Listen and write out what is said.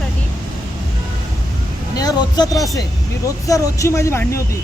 आणि हा रोजचा त्रास आहे. मी रोजची माझी भांडणी होती.